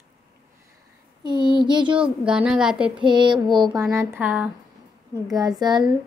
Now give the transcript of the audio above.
ये जो गाना गाते थे वो गाना था गज़ल।